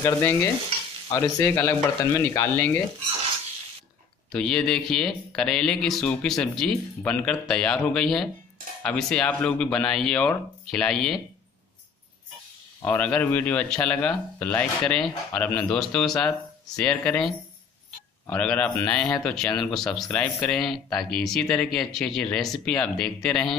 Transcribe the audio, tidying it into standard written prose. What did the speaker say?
कर देंगे और इसे एक अलग बर्तन में निकाल लेंगे। तो ये देखिए, करेले की सूखी सब्जी बनकर तैयार हो गई है। अब इसे आप लोग भी बनाइए और खिलाइए। और अगर वीडियो अच्छा लगा तो लाइक करें और अपने दोस्तों के साथ शेयर करें। और अगर आप नए हैं तो चैनल को सब्सक्राइब करें ताकि इसी तरह की अच्छी अच्छी रेसिपी आप देखते रहें।